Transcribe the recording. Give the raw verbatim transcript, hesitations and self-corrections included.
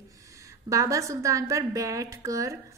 बाबा सुल्तान पर बैठकर।